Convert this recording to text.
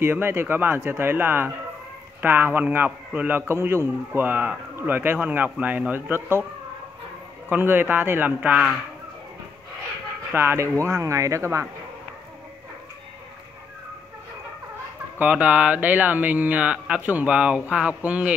Kiếm ấy thì các bạn sẽ thấy là trà hoàn ngọc rồi là công dụng của loài cây hoàn ngọc này nó rất tốt. Con người ta thì làm trà để uống hàng ngày đó các bạn. Còn đây là mình áp dụng vào khoa học công nghệ.